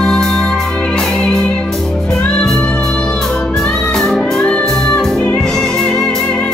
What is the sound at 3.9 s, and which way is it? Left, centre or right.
Music, centre.